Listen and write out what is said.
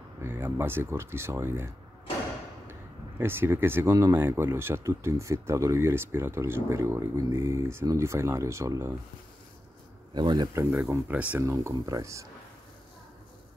A base cortisoide. Eh sì, perché secondo me quello c'ha tutto infettato le vie respiratorie superiori, quindi se non gli fai l'aerosol e voglia prendere compresse e non compresse.